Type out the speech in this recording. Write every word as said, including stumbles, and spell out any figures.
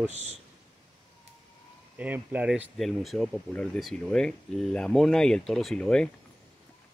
Ejemplares del Museo Popular de Siloé, la Mona y el Toro Siloé.